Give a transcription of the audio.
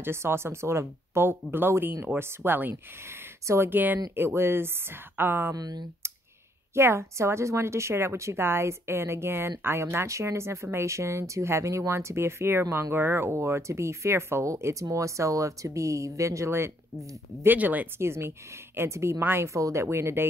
Just saw some sort of bloating or swelling. So again, it was, yeah, so I just wanted to share that with you guys. And again, I am not sharing this information to have anyone to be a fearmonger or to be fearful. It's more so of to be vigilant, excuse me, and to be mindful that we're in the day.